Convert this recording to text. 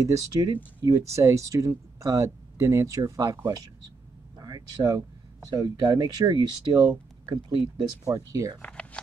This student, you would say student didn't answer 5 questions. All right, so you got to make sure you still complete this part here.